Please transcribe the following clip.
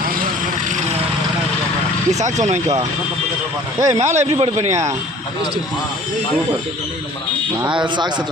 நீ சாக்ஸ் ஒன்று வாங்கிக்கோ. ஏய், மேலே எப்படி படுப்ப நீ? சூப்பர். நான் சாக்ஸ்.